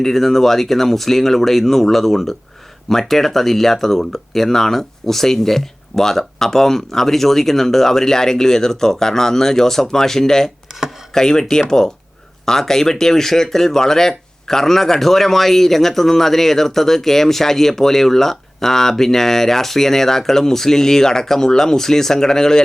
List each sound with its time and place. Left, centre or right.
0.0 s speech: centre